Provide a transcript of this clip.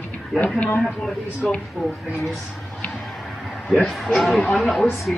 Yeah. And can I have one of these golf ball thingies? Yes. I'm not whiskey.